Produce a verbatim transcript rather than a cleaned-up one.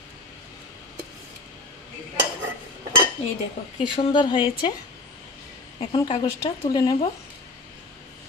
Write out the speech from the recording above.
এই দেখো কি সুন্দর হয়েছে। এখন কাগজটা তুলে নেব।